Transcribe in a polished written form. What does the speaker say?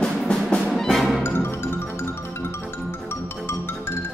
(no speech)